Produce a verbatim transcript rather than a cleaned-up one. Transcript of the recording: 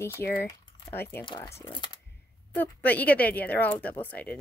Here. I like the Uncle Assy one. Boop. But you get the idea. They're all double-sided.